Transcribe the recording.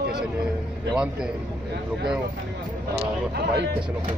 Que se le levante el bloqueo a nuestro país, que se nos